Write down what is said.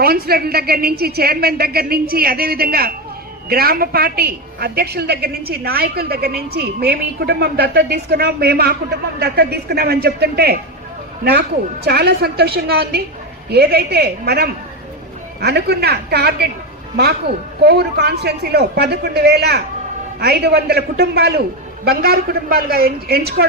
కౌన్సిలర్ల దగ్గర నుంచి, చైర్మన్ దగ్గర నుంచి, అదేవిధంగా గ్రామ పార్టీ అధ్యక్షుల దగ్గర నుంచి, నాయకుల దగ్గర నుంచి మేము ఈ కుటుంబం దత్తత తీసుకున్నాం, మేము ఆ కుటుంబం దత్తత తీసుకున్నాం అని చెప్తుంటే నాకు చాలా సంతోషంగా ఉంది. ఏదైతే మనం అనుకున్న టార్గెట్ మాకు కోవూరు కాన్స్టిట్యున్సీలో 11,500 కుటుంబాలు బంగారు కుటుంబాలుగా ఎంచుకోవడం.